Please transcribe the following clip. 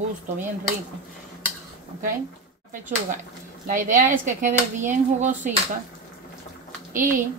Gusto, bien rico. ¿Ok? La pechuga. La idea es que quede bien jugosita y